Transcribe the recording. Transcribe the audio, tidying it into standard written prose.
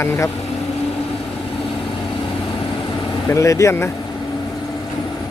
ครับ เป็นเรเดียนนะ